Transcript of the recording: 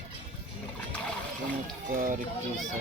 চমৎকার একটি।